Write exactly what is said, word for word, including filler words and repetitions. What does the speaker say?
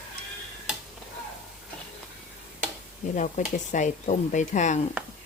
นี่เราก็จะใส่ต้มไปทาง